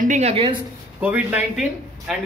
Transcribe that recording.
Against COVID-19 and.